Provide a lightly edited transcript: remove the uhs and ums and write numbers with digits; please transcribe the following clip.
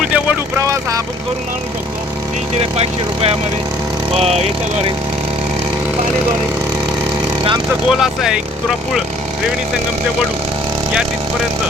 ते वडू प्रवास हा आपण करून आणू शकतो 300 ते 500 रुपयामध्ये याच्याद्वारे, पाणीद्वारे. तर आमचं गोल असं आहे की तुरापूळ त्रिवेणी संगम ते वडू या तिथपर्यंत.